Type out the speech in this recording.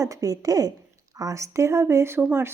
পেতে আসতে হবে সোমার।